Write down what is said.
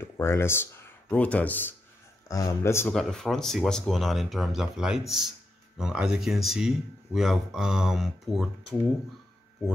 Wireless routers. Let's look at the front, see what's going on in terms of lights. Now, as you can see, we have port 2, port